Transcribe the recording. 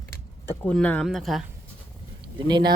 ตระกูลน้ำนะคะ อยู่ในน้ำ